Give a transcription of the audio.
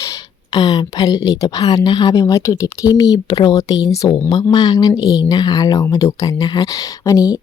ผลิตภัณฑ์นะคะ เป็นวัตถุดิบที่มีโปรตีนสูงมากๆนั่นเองนะคะ ลองมาดูกันนะคะ วันนี้